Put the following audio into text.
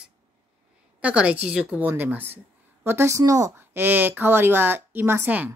だから一重くぼんでます。私の、代わりはいません。